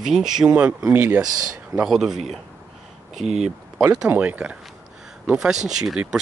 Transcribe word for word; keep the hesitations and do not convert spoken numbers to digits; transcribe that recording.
vinte e uma milhas na rodovia. Que olha o tamanho, cara. Não faz sentido. E por